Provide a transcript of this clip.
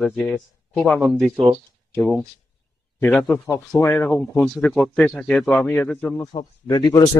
যে খুব আনন্দিত এবং এরা তো সবসময় এরকম খুনসুটি করতেই থাকে। তো আমি এদের জন্য সব রেডি করে।